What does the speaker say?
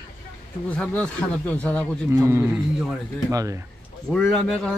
중국 사람들은 산업전사라고 지금 정부에서 인정을 해줘요. 맞아요. 월남에 가서.